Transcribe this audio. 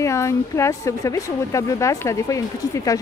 Une place, vous savez, sur votre table basse, là, des fois, il y a une petite étagère.